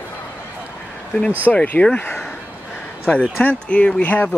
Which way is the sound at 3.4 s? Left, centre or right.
Left.